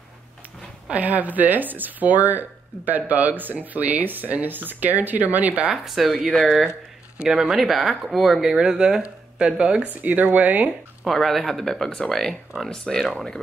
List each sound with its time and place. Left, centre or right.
0.8 s speech: right
5.9 s speech: centre
7.2 s speech: centre
7.4 s speech: centre
8.5 s speech: centre
10.0 s speech: right
11.1 s speech: centre